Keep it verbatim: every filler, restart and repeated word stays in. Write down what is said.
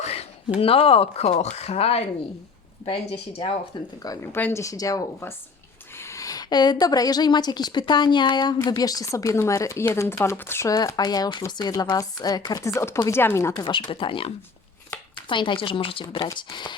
No, kochani, będzie się działo w tym tygodniu, będzie się działo u Was. E, Dobra, jeżeli macie jakieś pytania, wybierzcie sobie numer jeden, dwa lub trzy, a ja już losuję dla Was e, karty z odpowiedziami na te Wasze pytania. Pamiętajcie, że możecie wybrać.